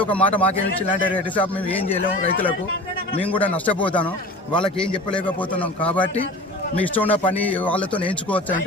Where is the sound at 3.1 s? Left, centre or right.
Left.